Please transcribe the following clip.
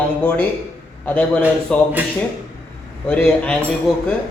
Long body, അതേപോലെ ഒരു soap dish, ഒരു ആംഗിൾ കോക്ക്.